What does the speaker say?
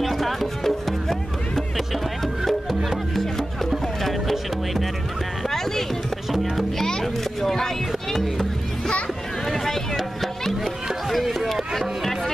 On top. Push it away. Gotta push it away better than that. Riley. Push it down. Yes. Huh? Wanna write your That's